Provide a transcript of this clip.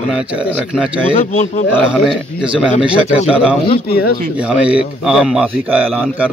रखना चाहिए और हमें, जैसे मैं हमेशा कहता रहा हूँ कि हमें एक आम माफ़ी का ऐलान करना।